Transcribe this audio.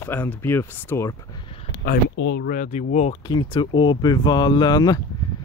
And Bjuvstorp. I'm already walking to Åbyvallen.